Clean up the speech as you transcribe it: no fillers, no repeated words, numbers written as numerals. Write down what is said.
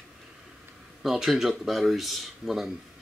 Now I'll change out the batteries when I'm